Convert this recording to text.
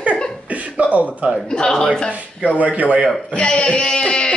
Not all the time. Not all the time. You gotta work your way up. Yeah.